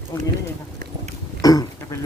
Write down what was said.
ตรงนี้นี่เองครับจะเป็น